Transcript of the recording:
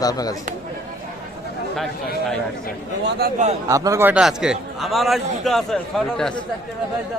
আপনার কাছে? আপনার কয়টা আজকে? আমার আজ দুটো আছে। দুটো আছে।